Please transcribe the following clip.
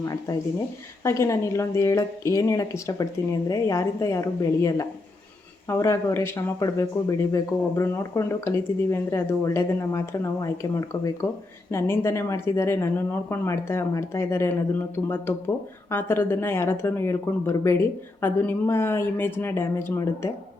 ಮಾಡ್ತಾಯಿದ್ದೀನಿ. ಹಾಗೆ ನಾನು ಇಲ್ಲೊಂದು ಏನು ಹೇಳೋಕ್ಕೆ ಇಷ್ಟಪಡ್ತೀನಿ ಅಂದರೆ, ಯಾರಿಂದ ಯಾರೂ ಬೆಳೆಯಲ್ಲ. ಅವರಾಗವರೇ ಶ್ರಮ ಪಡಬೇಕು, ಬೆಳಿಬೇಕು. ಒಬ್ಬರು ನೋಡಿಕೊಂಡು ಕಲಿತಿದ್ದೀವಿ ಅಂದರೆ ಅದು ಒಳ್ಳೆಯದನ್ನು ಮಾತ್ರ ನಾವು ಆಯ್ಕೆ ಮಾಡ್ಕೋಬೇಕು. ನನ್ನಿಂದನೇ ಮಾಡ್ತಿದ್ದಾರೆ, ನನ್ನ ನೋಡ್ಕೊಂಡು ಮಾಡ್ತಾ ಇದ್ದಾರೆ ಅನ್ನೋದನ್ನು ತುಂಬ ತಪ್ಪು. ಆ ಥರದ್ದನ್ನು ಯಾರ ಹತ್ರನೂ ಹೇಳ್ಕೊಂಡು ಬರಬೇಡಿ, ಅದು ನಿಮ್ಮ ಇಮೇಜ್ನ ಡ್ಯಾಮೇಜ್ ಮಾಡುತ್ತೆ.